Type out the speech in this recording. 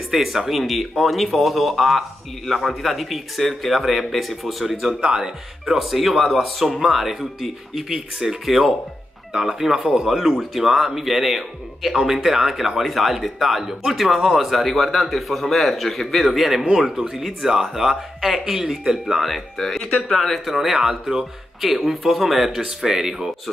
Stessa, quindi ogni foto ha la quantità di pixel che l'avrebbe se fosse orizzontale. Però se io vado a sommare tutti i pixel che ho dalla prima foto all'ultima, mi viene e aumenterà anche la qualità e il dettaglio. Ultima cosa riguardante il photomerge che vedo viene molto utilizzata è il Little Planet. Il Little Planet non è altro che un photomerge sferico.